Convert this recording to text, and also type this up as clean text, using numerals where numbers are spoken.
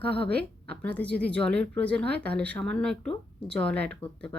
হবে। আপনাদের যদি জলের প্রয়োজন হয় তাহলে সামান্য একটু জল অ্যাড করতে পারেন।